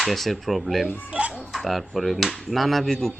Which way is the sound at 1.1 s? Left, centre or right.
Right.